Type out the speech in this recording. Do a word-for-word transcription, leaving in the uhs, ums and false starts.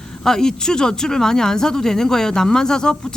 아, 이추 저추를 많이 안 사도 되는 거예요. 낫만 사서.